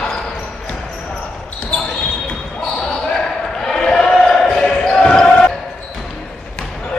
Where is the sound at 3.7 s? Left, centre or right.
Centre.